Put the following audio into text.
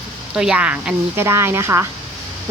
ตัวอย่างอันนี้ก็ได้นะคะ